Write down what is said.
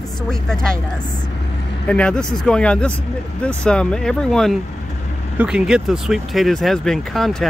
Sweet potatoes. And now this is going on. Everyone who can get the sweet potatoes has been contacted.